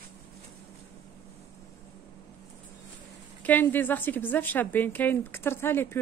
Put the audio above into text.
كاين des articles بزاف شابين، كاين بكثرتها les.